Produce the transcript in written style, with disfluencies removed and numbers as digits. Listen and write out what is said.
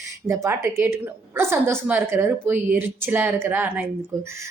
இந்த பாட்டை கேட்டுக்கணும் அவ்வளோ சந்தோஷமாக இருக்கிறாரு. போய் எரிச்சலாக இருக்கிறா. ஆனால் இந்த